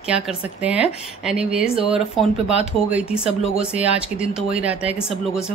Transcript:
क्या कर सकते हैं। एनीवेज, और फ़ोन पे बात हो गई थी सब लोगों से। आज के दिन तो वही रहता है कि सब लोगों से।